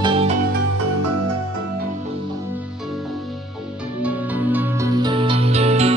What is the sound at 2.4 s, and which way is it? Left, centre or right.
Music, centre.